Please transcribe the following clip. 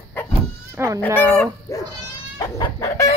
Oh no.